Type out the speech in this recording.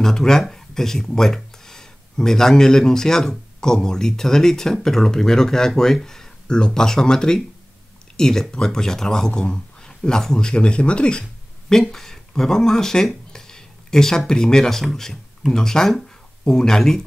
Natural es decir, bueno, me dan el enunciado como lista de listas, pero lo primero que hago es lo paso a matriz y después pues ya trabajo con las funciones de matrices. Bien, pues vamos a hacer esa primera solución. Nos dan una lista.